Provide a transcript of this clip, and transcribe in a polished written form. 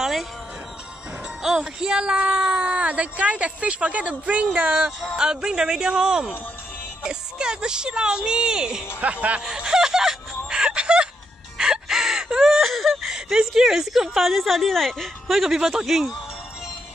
Oh, here lah! The guy that fish forget to bring the radio home. It scared the shit out of me. Basically, it's good fun. Suddenly like, why got people talking?